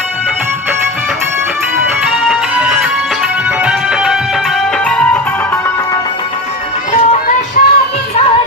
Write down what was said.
लोकशाहीचा.